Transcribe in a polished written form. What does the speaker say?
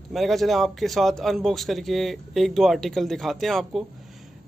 मैंने कहा चलें आपके साथ अनबॉक्स करके एक दो आर्टिकल दिखाते हैं आपको।